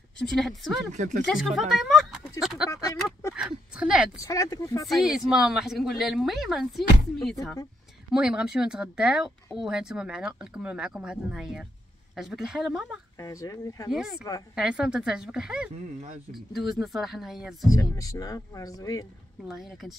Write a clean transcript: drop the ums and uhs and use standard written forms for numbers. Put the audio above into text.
فاش مشينا حد السوالم قلت لها شكون فاطمة؟ قلتي شكون فاطمة؟ تخلعت. شحال عندك من فاطمة؟ نسيت ماما، حيت كنقول لها الميمه نسيت سميتها. المهم غنمشيو نتغداو وها نتوما معنا نكملوا معكم هذا النهار. عجبك الحال ماما؟ عجبني الحال من الصباح. عصام انت عجبك الحال؟ عجبني. دوزنا صراحة نهار زوين. شمشنا نهار زوين. والله الا كانت.